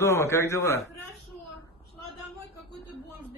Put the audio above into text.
Дома, как дела? Хорошо. Шла домой, какой-то бомж.